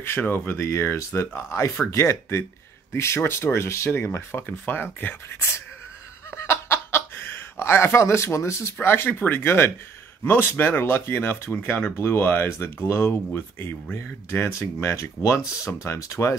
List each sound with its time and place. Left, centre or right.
0.0 s speech: left
6.3 s a sound: left
8.8 s speech: left